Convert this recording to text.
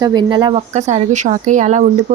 వెన్నెల ఒక్కసారిగా షాక్ అయ్యి అలా ఉండిపోతుంది.